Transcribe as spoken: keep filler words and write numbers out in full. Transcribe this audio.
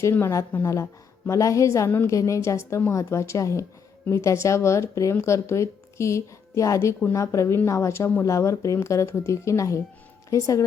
अश्विन मनात म्हणाला, मला हे जाणून घेणे जास्त महत्त्वाचे आहे, मी त्याच्यावर प्रेम करतोय की ती आधी कुणा प्रवीण नावाच्या मुलावर प्रेम करत होती की नाही. हे सगळं.